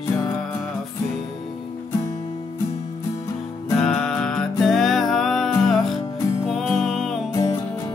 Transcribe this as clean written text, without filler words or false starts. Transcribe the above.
Já fez na terra como.